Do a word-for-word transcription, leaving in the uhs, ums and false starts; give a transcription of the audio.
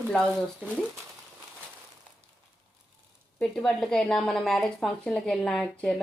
Blouse వస్తుంది. పెట్టుబడులకైనా, మన marriage ఫంక్షన్లకు వెళ్ళిన చీరలు.